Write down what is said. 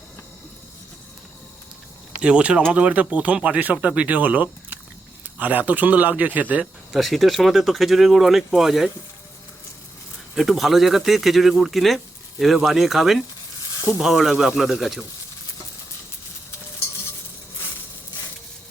এবছর আমাদের বাড়িতে প্রথম পাটিসাপটা পিঠে হলো, আর এত সুন্দর লাগছে খেতে। তা শীতের সময়তে তো খেজুরের গুড় অনেক পাওয়া যায়, একটু ভালো জায়গা থেকে খেজুরের গুড় কিনে এভাবে বানিয়ে খাবেন, খুব ভালো লাগবে আপনাদের কাছেও।